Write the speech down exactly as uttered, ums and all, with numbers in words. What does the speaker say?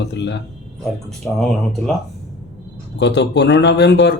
রহমতুল্লাহ। ওয়ালাইকুম আসসালাম রহমতুল্লাহ। গত পনেরো নভেম্বর।